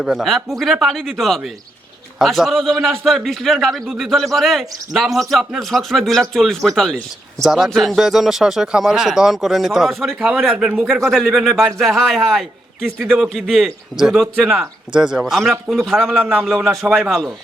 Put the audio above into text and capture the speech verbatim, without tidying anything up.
না। হ্যাঁ, পুকুরে পানি দিতে হবে। আর সরজমিনে আসতে হবে। বিশ লিটার গাভীর দুধ দিতে হলে পরে দাম হচ্ছে আপনার সবসময় দুই লাখ চল্লিশ পঁয়তাল্লিশ। যারা কিনবে এজন্য সরাসরি খামার এসে দহন করে নিতে হবে। সরাসরি খামারে আসবেন, মুখের কথা নেবেন না, বাড়ি যায় হাই হাই কিস্তি দেবো কি দিয়ে, দুধ হচ্ছে না। জি জি অবশ্যই। আমরা কোনো ফার্মলাম নাম লেবো না, সবাই ভালো।